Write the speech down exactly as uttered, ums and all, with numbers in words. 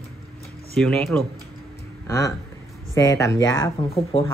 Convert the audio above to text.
Siêu nét luôn. Đó. Xe tầm giá phân khúc phổ thông.